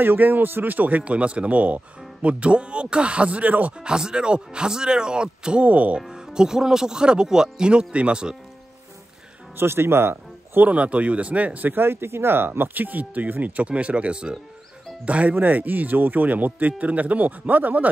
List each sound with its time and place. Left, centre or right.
0.0 s speech: right
3.8 s speech: centre
5.9 s speech: centre
9.6 s a man's voice: right
10.6 s speech: right
11.7 s speech: right
13.7 s speech: right